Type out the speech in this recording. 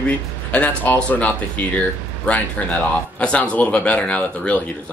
And that's also not the heater. Ryan turned that off. That sounds a little bit better now that the real heater's